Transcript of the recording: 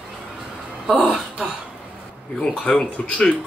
아, 좋다. 이건 과연 고추일까?